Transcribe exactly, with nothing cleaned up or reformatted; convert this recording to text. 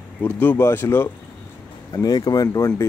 ఉర్దూ భాషలో అనేకమైనటువంటి.